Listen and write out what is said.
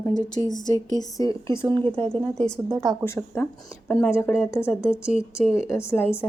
म्हणजे चीज जे किसून घेता येते ना, ते सुद्धा टाकू शकता. पण माझ्याकडे आता सध्या चीजचे स्लाईस.